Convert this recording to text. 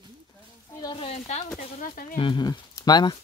Y lo reventamos, ¿te acordás también? Más.